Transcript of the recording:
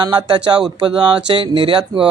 त्याच्या उत्पादनाचे निर्यात.